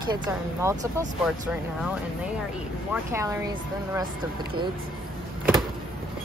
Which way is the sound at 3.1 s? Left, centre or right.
Centre.